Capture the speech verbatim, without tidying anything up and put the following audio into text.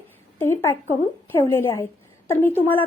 ते मी पॅक करून ठेवलेले आहेत. तर मी तुम्हाला.